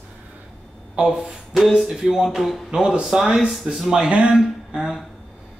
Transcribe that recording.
Of this, if you want to know the size, this is my hand, and